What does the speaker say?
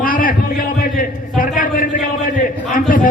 महाराष्ट्रात गेला पाहिजे, सरकारपर्यंत गेला पाहिजे. आमचा.